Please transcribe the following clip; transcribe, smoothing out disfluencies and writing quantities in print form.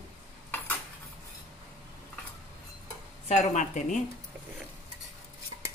Serve ಮಾಡ್ತೇನೆ.